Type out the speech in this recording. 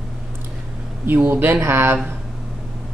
You will then have